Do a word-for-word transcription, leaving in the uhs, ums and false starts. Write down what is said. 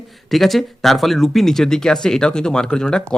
ঠিক আছে? তার ফলে রুপি নিচের দিকে আসছে, এটাও কিন্তু মার্কেটের জন্য একটা।